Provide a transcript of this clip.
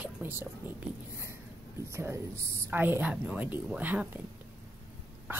Kill myself maybe, because I have no idea what happened.